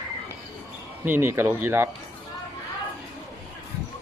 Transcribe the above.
นี่นี่กะโหลกยีราฟ